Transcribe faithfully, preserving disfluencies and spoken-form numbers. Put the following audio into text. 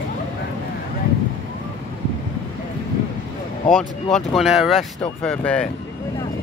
I want to, want to go in there and rest up for a bit.